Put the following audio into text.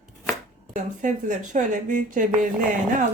Sebzeleri şöyle büyükçe bir leğene.